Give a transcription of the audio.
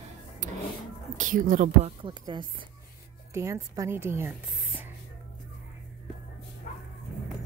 Cute little book. Look at this. Dance Bunny Dance.